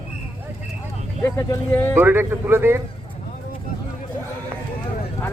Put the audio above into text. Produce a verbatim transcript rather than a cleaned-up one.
দড়িটা একটু তুলে দিন।